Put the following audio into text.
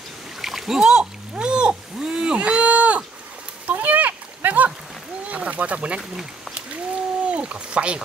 โอ้ โอ้ ตรงนี้แม่ แม่บัว ตาบัว ตาบัวนั่น โอ้ ก็ไฟ